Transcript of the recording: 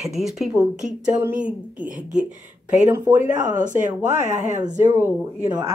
These people keep telling me, pay them $40. I said, why? I have zero, you know,